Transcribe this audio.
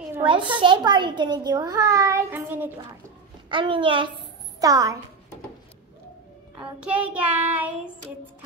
What shape are you gonna do? Heart. I'm gonna do heart. I'm gonna do a star. Okay, guys, it's